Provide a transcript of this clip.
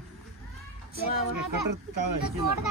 Cutter का?